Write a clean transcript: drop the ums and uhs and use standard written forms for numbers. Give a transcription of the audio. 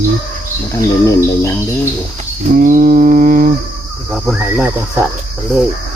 บ่ทันได้เน้นได้หยังเด้อ แต่ว่าเพิ่นให้มาจังสั่นก็เลย